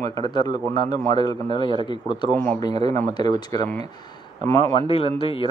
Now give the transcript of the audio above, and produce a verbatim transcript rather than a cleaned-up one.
உங்கள் கடைத்தெருவில் கொண்டாந்து மாடுகள் கன்றுகளை இறக்கி கொடுத்துருவோம் அப்படிங்கிறதையும் நம்ம தெரிவிச்சுக்கிறோங்க. நம்ம வண்டியிலேருந்து.